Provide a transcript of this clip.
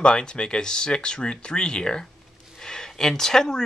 Combine to make a 6 root 3 here. And 10 root